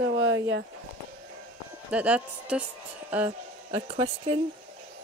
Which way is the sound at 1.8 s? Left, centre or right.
Centre.